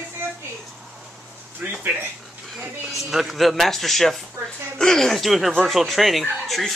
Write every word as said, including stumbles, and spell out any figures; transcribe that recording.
Fifty. Three fifty. Maybe The, the master chef for ten is doing her virtual training. Three.